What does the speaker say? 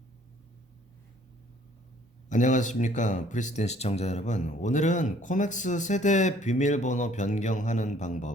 안녕하십니까, 프리스틴 시청자 여러분. 오늘은 코맥스 세대 비밀번호 변경하는 방법.